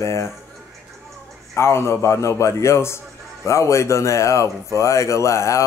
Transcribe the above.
Man, I don't know about nobody else, but I waited on that album for, I ain't gonna lie.